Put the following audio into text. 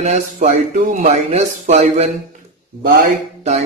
As phi 2 minus phi 1 by time.